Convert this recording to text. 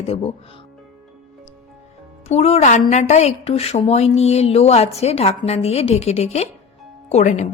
দেব। পুরো রান্নাটা একটু সময় নিয়ে লো আছে ঢাকনা দিয়ে ঢেকে ঢেকে করে নেব।